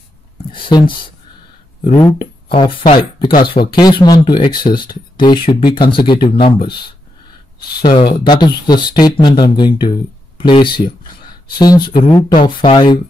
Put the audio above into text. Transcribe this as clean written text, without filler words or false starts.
Since root of 5, because for case 1 to exist, they should be consecutive numbers. So that is the statement I'm going to place here. Since root of 5